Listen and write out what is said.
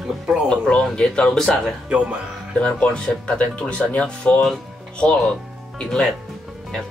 Ngeplong. Ngeplong, jadi terlalu besar ya. Yoma. Dengan konsep katanya tulisannya Fold Hole Inlet.